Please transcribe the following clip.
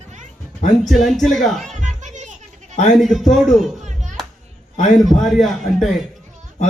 అంచెలంచెలుగా ఆయనకి తోడు ఆయన భార్య అంటే.